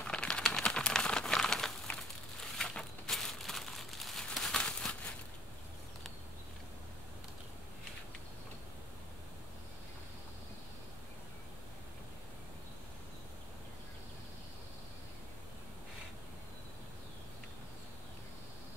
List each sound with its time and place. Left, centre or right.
0.0 s crumpling: centre
1.9 s crushing: centre
2.5 s crumpling: centre